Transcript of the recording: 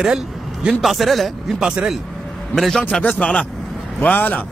Il y a une passerelle, hein, une passerelle. Mais les gens traversent par là. Voilà.